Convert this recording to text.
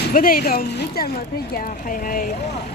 બધા તો આમ વિચારમાં થઈ ગયા, હાય હાય.